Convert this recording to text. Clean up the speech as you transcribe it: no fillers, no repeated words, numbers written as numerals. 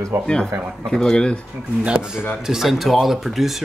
Welcome to the family. Keep it like it is. And that's to send to all the producers.